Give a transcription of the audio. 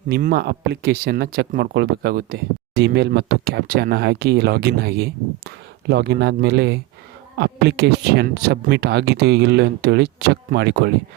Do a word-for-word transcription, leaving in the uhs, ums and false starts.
ನಿಮ್ಮ ಅಪ್ಲಿಕೇಶನ್ನ check ಮಾಡ್ಕೊಳ್ಬೇಕಾಗುತ್ತೆ. Gmail ಮತ್ತು ಕ್ಯಾಪ್ಚಾನ ಹಾಕಿ ಲಾಗಿನ್ ಆಗಿ. ಲಾಗಿನ್ ಆದಮೇಲೆ ಅಪ್ಲಿಕೇಶನ್ ಸಬ್ಮಿಟ್ ಆಗಿದೆ ಇಲ್ಲ ಅಂತೇಳಿ ಚೆಕ್ ಮಾಡಿಕೊಳ್ಳಿ.